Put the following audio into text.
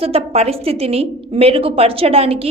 ప్రస్తుత పరిస్థితిని మెరుగుపరచడానికి.